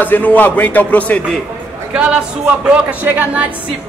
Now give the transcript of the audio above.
Não aguenta o proceder. Cala sua boca, chega na disciplina.